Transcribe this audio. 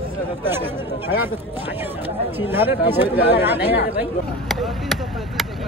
चिल्हर।